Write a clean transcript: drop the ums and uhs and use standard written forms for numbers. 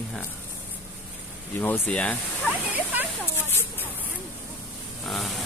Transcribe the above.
鹽好事啊！啊。